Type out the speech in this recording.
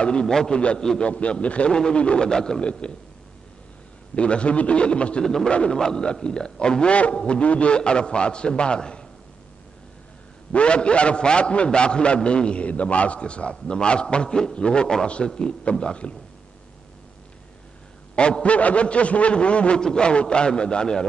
हाज़िरी बहुत हो जाती है तो अपने अपने खैरों में भी लोग अदा कर लेते हैं, लेकिन असल में तो यह कि मस्जिद नमरा में नमाज अदा की जाए और वो हुदूद अरफात से बाहर है। गोया कि अरफात में दाखिला नहीं है नमाज के साथ, नमाज पढ़ के ज़ोहर और असर की तब दाखिल हो। और फिर अगरचे सूरज गुरूब हो चुका होता है मैदान।